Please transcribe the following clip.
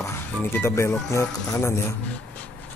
Ini kita beloknya ke kanan ya.